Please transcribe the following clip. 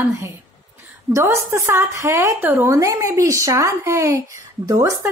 है. दोस्त साथ है तो रोने में भी शान है. दोस्त.